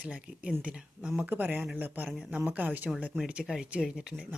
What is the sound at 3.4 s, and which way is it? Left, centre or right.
Speech, centre.